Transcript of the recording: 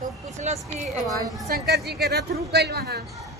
तो पूछलस कि शंकर जी के रथ रुक गइल वहाँ।